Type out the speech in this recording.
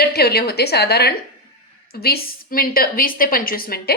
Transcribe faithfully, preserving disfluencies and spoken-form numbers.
ठेवले होते साधारण वीस मिनटं, वीस ते पंचवीस मिनटे.